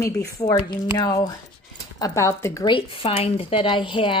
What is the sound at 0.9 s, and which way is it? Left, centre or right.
Speech, left.